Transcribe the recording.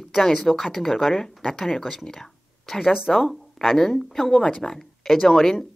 직장에서도 같은 결과를 나타낼 것입니다. 잘 잤어? 라는 평범하지만 애정어린